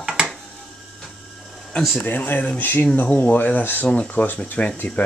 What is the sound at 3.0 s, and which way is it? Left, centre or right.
Speech, left.